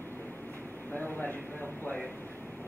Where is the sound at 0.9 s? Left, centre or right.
Left.